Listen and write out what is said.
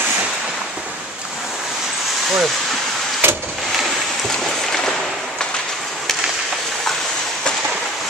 Go ahead.